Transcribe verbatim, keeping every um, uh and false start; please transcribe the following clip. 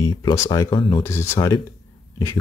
plus icon, notice it's added. If you